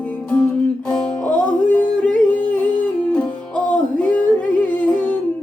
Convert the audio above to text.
Ah yüreğim, ah yüreğim.